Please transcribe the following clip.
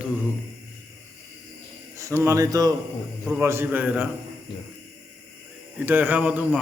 সম্মানিত প্রবাসী ভাইয়েরা, এটা এখামদু।